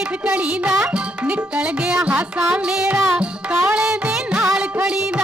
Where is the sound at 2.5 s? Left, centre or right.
Centre.